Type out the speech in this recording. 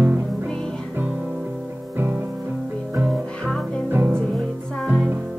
And we live half in the daytime.